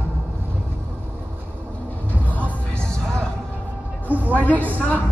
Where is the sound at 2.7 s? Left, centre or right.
Centre.